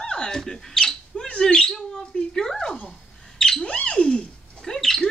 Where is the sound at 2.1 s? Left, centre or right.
Centre.